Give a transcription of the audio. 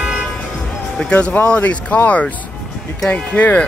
Because of all of these cars, you can't hear